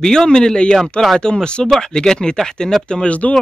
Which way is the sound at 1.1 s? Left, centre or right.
Left.